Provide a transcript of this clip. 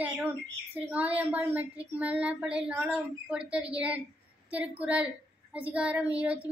Arun, Sri காந்தியம்மாள் matric மேல்நிலைப்பள்ளியில் 4ஆம் வகுப்பு படித்து வருகிறேன். திருக்குறள் அதிகாரம் 23.